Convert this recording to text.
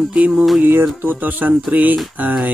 Timo year 2003 ay.